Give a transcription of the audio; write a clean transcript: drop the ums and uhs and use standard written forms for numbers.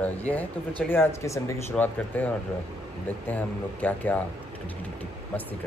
ये है। तो फिर चलिए आज के संडे की शुरुआत करते हैं और देखते हैं हम लोग क्या क्या मस्ती करते।